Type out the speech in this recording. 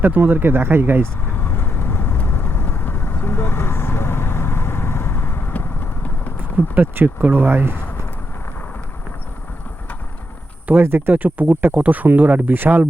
তোমাদেরকে দেখাই গাইস, পুকুরটা চেক করো ভাই। তো গাইস দেখতে পাচ্ছ পুকুরটা কত সুন্দর আর বিশাল।